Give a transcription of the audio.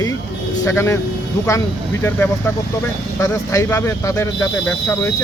সেখানে দোকান ভিটের ব্যবস্থা করতে হবে, তাদের স্থায়ীভাবে তাদের যাতে ব্যবসা রয়েছে।